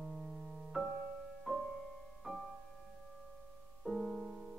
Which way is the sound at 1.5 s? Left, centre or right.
Centre.